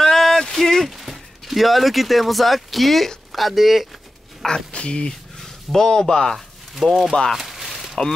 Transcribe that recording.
Aqui. E olha o que temos aqui. Cadê? Aqui. Bomba! Bomba!